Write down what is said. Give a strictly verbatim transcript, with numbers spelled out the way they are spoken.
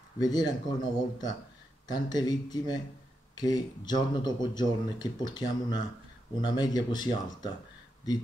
Vedere ancora una volta tante vittime che giorno dopo giorno e che portiamo una, una media così alta di